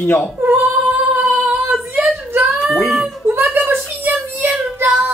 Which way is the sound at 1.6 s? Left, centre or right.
Right.